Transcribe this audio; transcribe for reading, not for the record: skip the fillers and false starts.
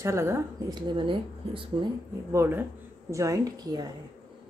अच्छा लगा, इसलिए मैंने इसमें बॉर्डर जॉइंट किया है।